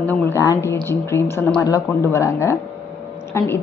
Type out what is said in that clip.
வந்து உங்களுக்கு anti ageing creams அந்த மாதிரிலாம் கொண்டு வராங்க. அண்ட்.